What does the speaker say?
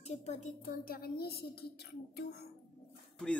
C'est pas des toiles d'araignée, c'est des trucs doux. Tous les